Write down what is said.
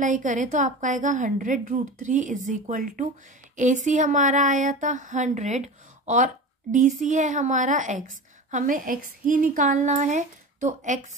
करें तो आपका आएगा 100 √3 is equal to AC हमारा आया था 100 और DC है हमारा x, हमें x ही निकालना है तो x।